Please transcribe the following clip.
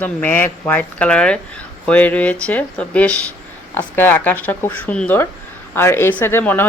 মেঘ হোয়াইট কালারের হয়ে রয়েছে। তো বেশ আজকে আকাশটা খুব সুন্দর। আর এই সাইডে মনে